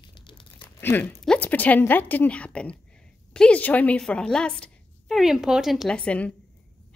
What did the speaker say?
Let's pretend that didn't happen. Please join me for our last very important lesson.